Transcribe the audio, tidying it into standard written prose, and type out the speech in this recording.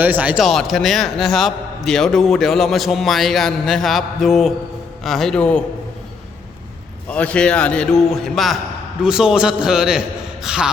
เลยสายจอดคันนี้นะครับ เดี๋ยวดูเดี๋ยวเรามาชมไมค์กันนะครับ ดู ให้ดู โอเคอ่ะเนี่ยดูเห็นป่ะ ดูโซ่สเตอร์เนี่ยขาว